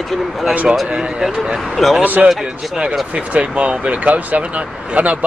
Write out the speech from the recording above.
That's right, yeah. You know, and the Serbians have now got a 15-mile bit of coast, haven't they? Yeah. I know.